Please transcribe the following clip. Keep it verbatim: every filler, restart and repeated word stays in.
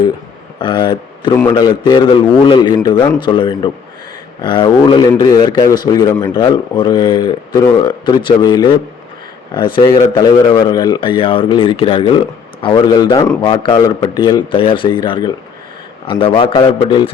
அஹ், திருமண்டல தேர்தல் ஊழல் என்று தான் சொல்ல வேண்டும். அஹ், ஊழல் என்று எதற்காக சொல்கிறோம் என்றால், ஒரு திரு திருச்சபையிலே அஹ், சேகர தலைவர் அவர்கள் ஐயா அவர்கள் இருக்கிறார்கள். அவர்கள்தான் வாக்காளர் பட்டியல் தயார் செய்கிறார்கள். அந்த வாக்காளர் பட்டியல்.